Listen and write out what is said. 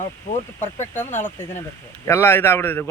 ಪೂರ್ತಿ ಪರ್ಫೆಕ್ಟ್ ಅಂದ್ರೆ 45 ದಿನ ಬೇಕು. ಎಲ್ಲ ಇದಾಗ್ಬಿಡ್ತೈತಿ.